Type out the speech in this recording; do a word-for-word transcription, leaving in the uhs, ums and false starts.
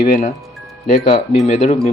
నీవేనా? లేక మీ మెదడు?